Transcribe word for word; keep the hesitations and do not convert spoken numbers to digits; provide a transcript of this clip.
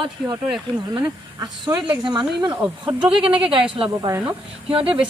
সিহঁতৰ একো নহ'ল। মানে আচৰিত লাগিছে, মানুহ ইমান অভদ্ৰকে কেনেকৈ গাড়ী চলাব পাৰে ন সিহঁতে। বেছি।